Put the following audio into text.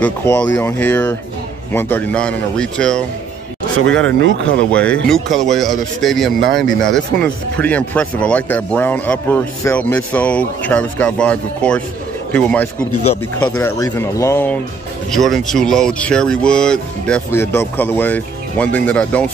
Good quality on here, 139 on the retail. So we got a new colorway of the Stadium 90. Now this one is pretty impressive. I like that brown upper, sail midsole, Travis Scott vibes, of course. People might scoop these up because of that reason alone. Jordan 2 Low Cherrywood, definitely a dope colorway. One thing that I don't